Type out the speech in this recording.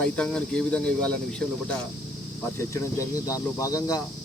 రైతాంగానికి ఏ విధంగా ఇవ్వాలనే విషయంలో కూడా వారు చర్చించడం జరిగింది. దానిలో భాగంగా.